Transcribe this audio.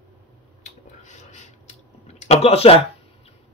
I've got to say,